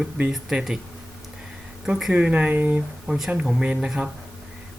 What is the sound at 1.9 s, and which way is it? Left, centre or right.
Speech, centre.